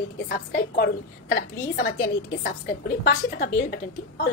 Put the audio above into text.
চ্যানেলটিকে সাবস্ক্রাইব করোনি, তারা প্লিজ আমার চ্যানেলটিকে সাবস্ক্রাইব করে পাশে থাকা বেল বাটনটি অল।